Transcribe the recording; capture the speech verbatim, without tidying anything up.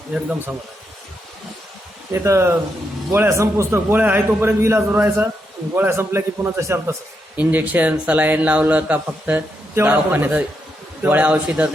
एकदम समाधानी. ते तर गोळ्या संपूस तर गोळ्या आहे तोपर्यंत इलाज राहायचा, गोळ्या संपल्या की पुन्हा तशाला तसंच. इंजेक्शन सलाईन लावलं का फक्त तेवढ्या दवाखान्यात गोळ्या औषधं?